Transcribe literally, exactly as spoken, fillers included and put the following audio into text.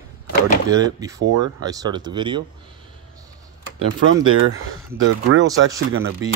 I already did it before I started the video. Then from there, the grill's actually gonna be